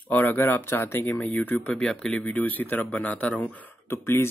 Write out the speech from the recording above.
और अगर आप चाहते हैं कि मैं यूट्यूब पर भी आपके लिए वीडियो इसी तरह बनाता रहूं तो प्लीज़।